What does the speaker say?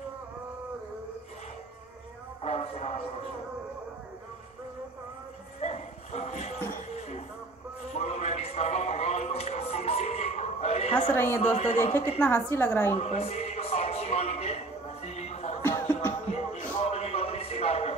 हंस रही हैं दोस्तों, देखिए कितना हंसी लग रहा है इनको।